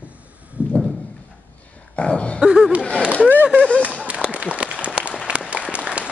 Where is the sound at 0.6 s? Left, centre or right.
Right.